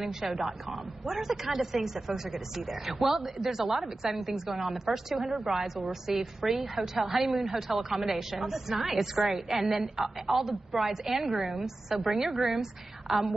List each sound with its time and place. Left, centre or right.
0.0 s speech: centre